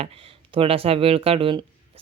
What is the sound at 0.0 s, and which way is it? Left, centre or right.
Speech, right.